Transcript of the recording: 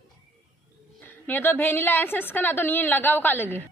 ᱱᱤᱭᱟᱹ ᱫᱚ ᱵᱷᱮᱱᱤᱞᱟ ᱮᱥᱮᱱᱥ ᱠᱟᱱᱟ, ᱟᱫᱚ ᱱᱤᱭᱟᱹᱧ ᱞᱟᱜᱟᱣ ᱠᱟᱜ ᱞᱮᱜᱮ᱾